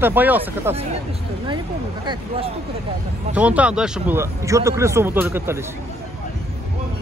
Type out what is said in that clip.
Я боялся кататься. Это что ли? Ну, я не помню, какая-то была штука такая. То вон там дальше было. И чё-то колесо мы тоже катались.